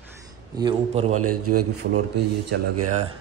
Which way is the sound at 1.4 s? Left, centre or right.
Right.